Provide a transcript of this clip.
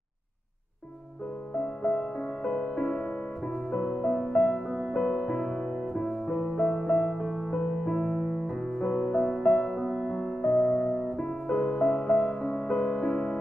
(no speech)